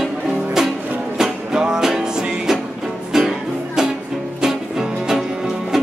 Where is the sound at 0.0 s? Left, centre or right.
Centre.